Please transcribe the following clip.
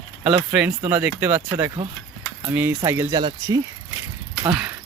Hello friends, তোমরা দেখতে পাচ্ছ, দেখো আমি সাইকেল চালাচ্ছি।